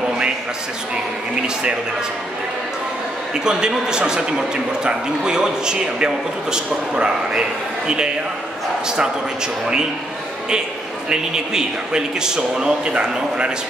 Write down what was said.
Come il Ministero della Salute. I contenuti sono stati molto importanti, in cui oggi abbiamo potuto scorporare i LEA, Stato-Regioni e le linee guida, quelli che sono, che danno la